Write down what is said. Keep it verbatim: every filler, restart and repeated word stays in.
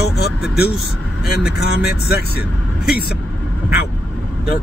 Up the deuce in the comment section. Peace out. Dirt.